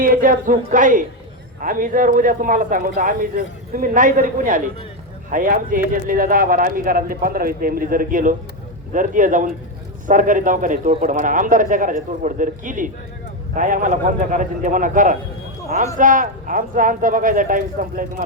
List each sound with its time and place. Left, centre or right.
0.0 s speech: right